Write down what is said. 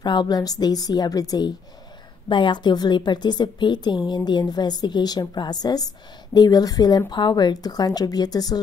Problems they see every day. By actively participating in the investigation process, they will feel empowered to contribute to